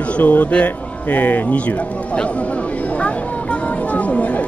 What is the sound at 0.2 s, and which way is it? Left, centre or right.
Speech, left.